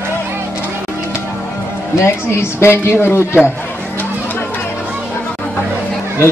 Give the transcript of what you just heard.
Next is Benji Urrutia.